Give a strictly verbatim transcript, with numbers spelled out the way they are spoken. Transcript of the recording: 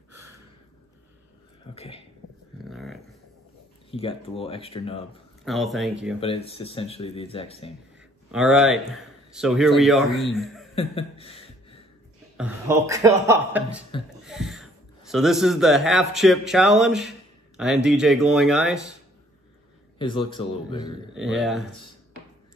Okay. All right. He got the little extra nub. Oh, thank you. But it's essentially the exact same. All right. So here we It's like are. Green. Oh, God. So this is the half chip challenge. I am D J Glowing Ice. His looks a little bigger. Yeah.